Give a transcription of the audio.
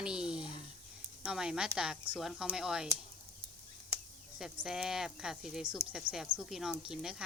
นี่ หน่อไม้มาจากสวนของแม่อ้อย แซ่บๆค่ะสิได้ซุปแซ่บๆสู้พี่น้องกินเด้อค่ะ